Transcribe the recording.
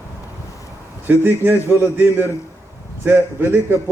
Святий князь Володимир – це велика.